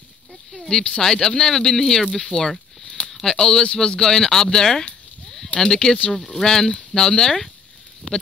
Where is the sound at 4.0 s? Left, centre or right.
Centre.